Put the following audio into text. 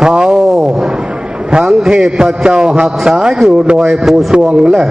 เขา ทั้งเทพเจ้าฮักษาอยู่ดอยภูสวงและ